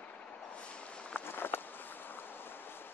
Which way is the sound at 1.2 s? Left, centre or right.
Left.